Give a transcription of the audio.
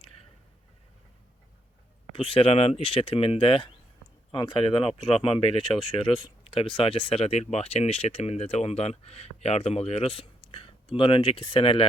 Bu seranın işletiminde Antalya'dan Abdurrahman Bey ile çalışıyoruz. Tabi sadece sera değil, bahçenin işletiminde de ondan yardım alıyoruz. Bundan önceki senelerde